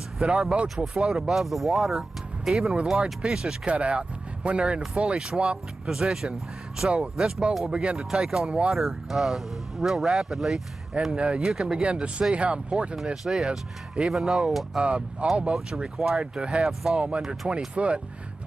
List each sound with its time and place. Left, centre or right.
0.2 s speech: centre
3.6 s speech: right
4.9 s speech: centre
11.1 s speech: centre
12.9 s speech: centre
14.8 s speech: right
15.5 s speech: centre
17.7 s speech: right